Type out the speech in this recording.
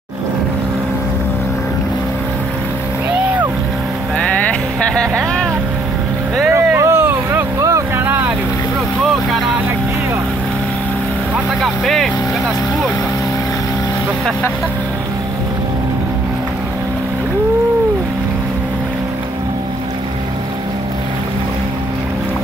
Brocou, brocou, caralho! Brocou, caralho, aqui, ó. 4 HP, filha das putas!